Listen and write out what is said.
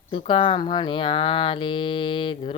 तुका म्हणे आले.